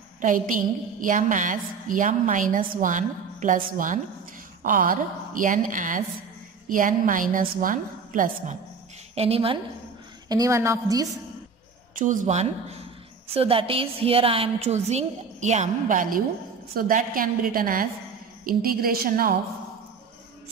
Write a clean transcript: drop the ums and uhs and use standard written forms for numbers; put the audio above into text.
Writing m as m minus 1 plus 1 or n as n minus 1 plus 1. Any one of these, choose one. So that is, here I am choosing m value. So that can be written as integration of